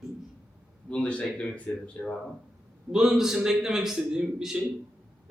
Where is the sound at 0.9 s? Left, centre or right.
Centre.